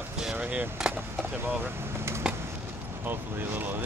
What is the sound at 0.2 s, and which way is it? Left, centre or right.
Skateboard, centre.